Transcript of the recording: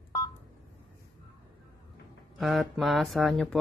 At maasahan nyo po.